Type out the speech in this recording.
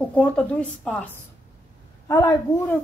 Por conta do espaço. A largura